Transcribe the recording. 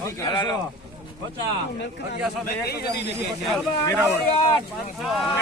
1150, 1101.